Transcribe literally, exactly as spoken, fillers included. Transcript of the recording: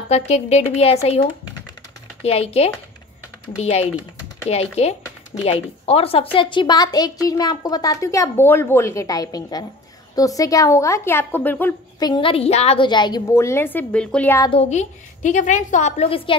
आपका kick did भी ऐसा ही हो, K I K D I D, K I K D I D। और सबसे अच्छी बात एक चीज़ मैं आपको बताती हूँ कि आप बोल बोल के टाइपिंग करें, तो उससे क्या होगा कि आपको बिल्कुल फिंगर याद हो जाएगी, बोलने से बिल्कुल याद होगी। ठीक है फ्रेंड्स, तो आप लोग इसकी।